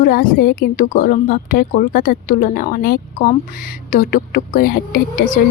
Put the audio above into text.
আছে, কিন্তু গরম ভাবটা কলকাতার তুলনায় অনেক কম। তো টুকটুক করে হাঁটতে হাঁটতে চলে।